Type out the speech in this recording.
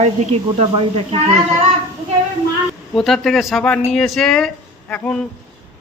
চারিদিকে গোটা বাড়িটা কি করেছে, কোথা থেকে সাবান নিয়ে এসে এখন।